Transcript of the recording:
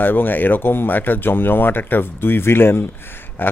এবং এরকম একটা জমজমাট একটা দুই ভিলেন।